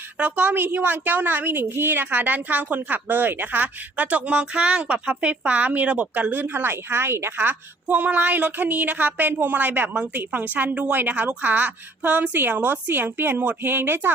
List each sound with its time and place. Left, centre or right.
0.2 s speech: right